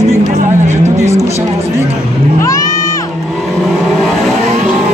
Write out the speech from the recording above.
Pa zdaj že tudi izkušen voznik.